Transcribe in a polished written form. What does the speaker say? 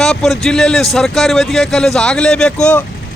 ಬಿಜಾಪುರ ಜಿಲ್ಲೆಯಲ್ಲಿ ಸರ್ಕಾರಿ ವೈದ್ಯಕೀಯ ಕಾಲೇಜು ಆಗಲೇಬೇಕು.